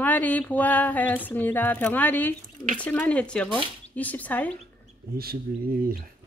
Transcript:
병아리 부화하였습니다. 병아리 며칠 만에 했지 여보? 24일? 22일.